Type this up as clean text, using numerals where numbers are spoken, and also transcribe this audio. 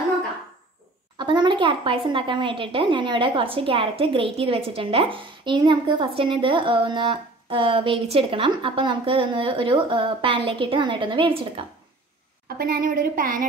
നോക്കാം. അപ്പോൾ നമ്മുടെ ക്യാരറ്റ് പായസം ഉണ്ടാക്കാൻ വേണ്ടിയിട്ട് ഞാനിവിടെ കുറച്ച് ക്യാരറ്റ് ഗ്രേറ്റ് ചെയ്ത് വെച്ചിട്ടുണ്ട്. ഇനി നമുക്ക് ഫസ്റ്റ് തന്നെ ഇത് ഒന്ന് വേവിച്ചെടുക്കണം. അപ്പോൾ നമുക്ക് ഒന്ന് ഒരു പാനിലേക്ക് ഇട്ട് നന്നായിട്ടൊന്ന് വേവിച്ചെടുക്കാം. അപ്പോൾ ഞാനിവിടെ ഒരു പാൻ